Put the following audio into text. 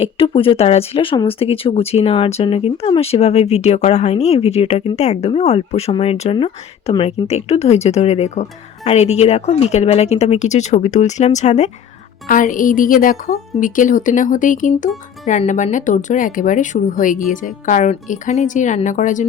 একটু পুজো তাড়া ছিল, সমস্ত কিছু গুছিয়ে নেওয়ার জন্য কিন্তু আমার সেভাবে ভিডিও করা হয়নি। এই ভিডিওটা কিন্তু একদমই অল্প সময়ের জন্য, তোমরা কিন্তু একটু ধৈর্য ধরে দেখো। আর এদিকে দেখো বিকেলবেলা কিন্তু আমি কিছু ছবি তুলছিলাম ছাদে। আর এইদিকে দেখো বিকেল হতে না হতেই কিন্তু রান্নাবান্না তোড়জোড় একেবারে শুরু হয়ে গিয়েছে, কারণ এখানে যে রান্না করার জন্য।